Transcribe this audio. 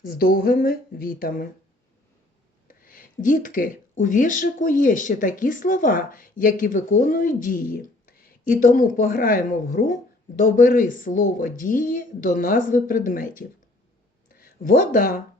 З довгими вітами. Дітки, у віршику є ще такі слова, які виконують дії. І тому пограємо в гру "Добери слово дії до назви предметів". Вода.